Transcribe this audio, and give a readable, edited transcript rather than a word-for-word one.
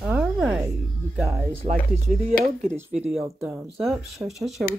All right, you guys, like this video, get this video a thumbs up, share, share, share with